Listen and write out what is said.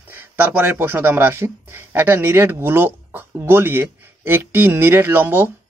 তারপরের প্রশ্নতে আমরা আসি, একটা নিরেট গোলক গলিয়ে একটি নিরেট লম্ব।